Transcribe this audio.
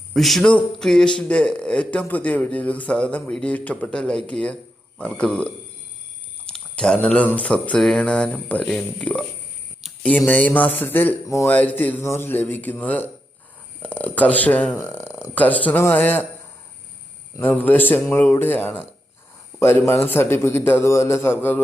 വിഷ്ണു ക്രിയേഷന്റെ ഏറ്റവും പുതിയ വീഡിയോയിലേക്ക് സ്വാഗതം. വീഡിയോ ഇഷ്ടപ്പെട്ടാൽ ലൈക്ക് ചെയ്യാൻ മറക്കരുത്. ചാനലൊന്ന് സബ്സ്ക്രൈബ് ചെയ്യാനും പരിഗണിക്കുക. ഈ മെയ് മാസത്തിൽ 3200 ലഭിക്കുന്നത് കർശനമായ നിർദ്ദേശങ്ങളോടെയാണ്. വരുമാന സർട്ടിഫിക്കറ്റ്, അതുപോലെ സർക്കാർ.